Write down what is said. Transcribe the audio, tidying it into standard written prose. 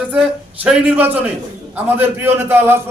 সেই নির্বাচনে আমাদের প্রিয় নেতা আলহাজ।